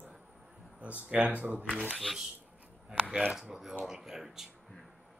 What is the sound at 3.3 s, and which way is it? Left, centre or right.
Speech, centre.